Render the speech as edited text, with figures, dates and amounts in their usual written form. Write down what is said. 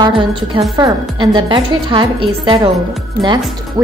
Button to confirm, and the battery type is settled. Next, we